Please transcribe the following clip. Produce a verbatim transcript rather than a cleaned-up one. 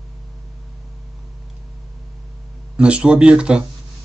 Значит, у объекта.